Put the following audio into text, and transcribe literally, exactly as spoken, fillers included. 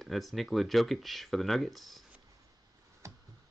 That's Nikola Jokic for the Nuggets.